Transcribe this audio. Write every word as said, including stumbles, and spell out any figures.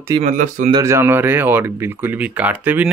ही मतलब सुंदर जानवर है और बिल्कुल भी काटते भी नहीं।